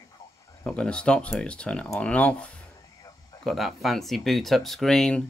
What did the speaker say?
Not going to stop, so just turn it on and off. Got that fancy boot up screen.